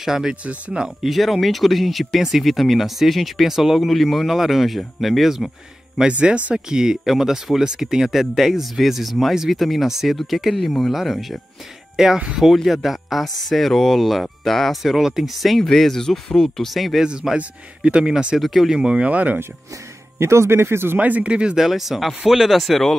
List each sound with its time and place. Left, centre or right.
0.0 s speech: centre
0.4 s speech: right
0.8 s speech: centre
6.1 s speech: right
6.5 s speech: centre
12.0 s speech: centre
17.0 s speech: centre
18.4 s speech: centre
18.8 s speech: centre
20.2 s speech: right
21.0 s speech: right
21.3 s speech: centre
21.5 s speech: centre